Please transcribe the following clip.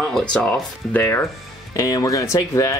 Gauntlets off there. And we're going to take that.